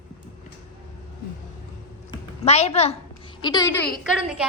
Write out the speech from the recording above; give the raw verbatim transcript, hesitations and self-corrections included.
Bye. ఇటు ఇటు, ఇక్కడ ఉంది.